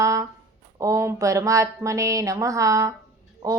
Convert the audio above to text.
ॐ परमात्मने नमः.